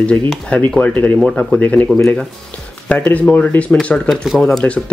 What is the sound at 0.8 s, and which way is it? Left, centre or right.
Speech, left.